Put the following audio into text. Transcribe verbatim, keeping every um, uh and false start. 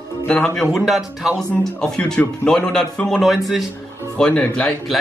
Dann haben wir hunderttausend auf YouTube. neunhundertfünfundneunzig. Freunde, gleich, gleich.